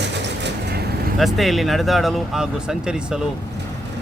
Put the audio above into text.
ರಸ್ತೆಯಲ್ಲಿ ನಡೆದಾಡಲು ಹಾಗೂ ಸಂಚರಿಸಲು.